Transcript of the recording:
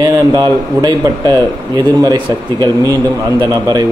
ஏனென்றால் உடைப்பட்ட எதிர்மறை சக்திகள் மீண்டும் அந்த நபரை